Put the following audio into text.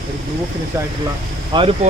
ഒരു blue finish ആയിട്ടുള്ള ആ ഒരു.